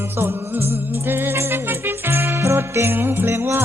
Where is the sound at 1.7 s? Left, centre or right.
Right.